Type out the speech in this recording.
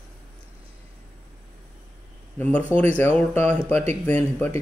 Number 4 is aorta, hepatic vein, hepatic